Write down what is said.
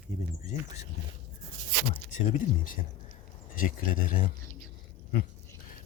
Ye benim güzel kızım benim. Ay, sevebilir miyim seni? Teşekkür ederim. Hı.